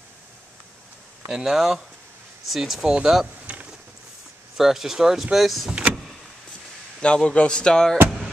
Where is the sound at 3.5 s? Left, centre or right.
Right.